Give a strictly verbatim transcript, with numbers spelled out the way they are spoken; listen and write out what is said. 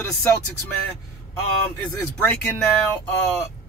The Celtics, man. Um, it's, it's breaking now. Uh,